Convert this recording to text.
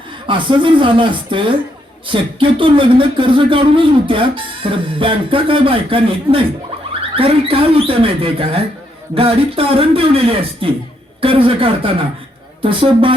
असं जर झालं असतं, शक्यतो लग्न कर्ज काढूनच होत्यात, तर बँका काय बायका नेत नाही. कारण काय होतंय माहितीये काय, गाडी तारण ठेवलेली असती कर्ज काढताना, तसं.